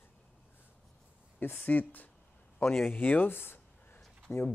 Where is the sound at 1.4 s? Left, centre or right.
Left.